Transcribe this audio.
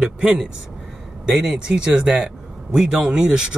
Independence. They didn't teach us that we don't need a